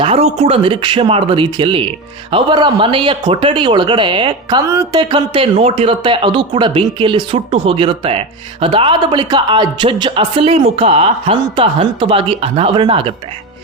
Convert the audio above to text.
ಯಾರೂ ಕೂಡ ನಿರೀಕ್ಷೆ ಮಾಡದ ರೀತಿಯಲ್ಲಿ ಅವರ ಮನೆಯ ಕೊಠಡಿ ಒಳಗಡೆ ಕಂತೆ ಕಂತೆ ನೋಟಿರುತ್ತೆ, ಅದು ಕೂಡ ಬೆಂಕಿಯಲ್ಲಿ ಸುಟ್ಟು ಹೋಗಿರುತ್ತೆ. ಅದಾದ ಬಳಿಕ ಆ ಜಡ್ಜ್ ಅಸಲಿ ಮುಖ ಹಂತ ಹಂತವಾಗಿ ಅನಾವರಣ ಆಗುತ್ತೆ.